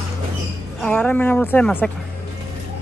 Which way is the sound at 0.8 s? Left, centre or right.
Centre.